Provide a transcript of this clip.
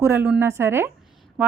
కూరలు ఉన్నా సరే.